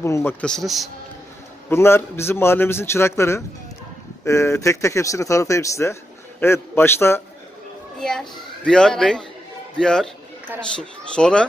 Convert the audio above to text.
Bulunmaktasınız. Bunlar bizim mahallemizin çırakları. Tek tek hepsini tanıtayım size. Evet, başta Diyar. Diyar Bey. Diyar. Sonra?